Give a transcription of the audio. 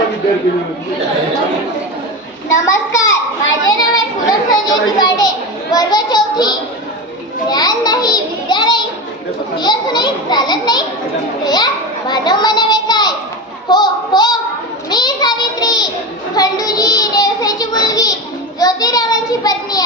नमस्कार, माझे नाव आहे पूनम संजय तिकाडे, वर्ग चौथी. ज्ञान नाही, विद्या नाही, बुद्धी असूनही चालत नाही, दया मानव म्हणावे काय? हो हो, मी सावित्री, खंडूजी नेवसेची मुलगी, ज्योतिरावांची पत्नी.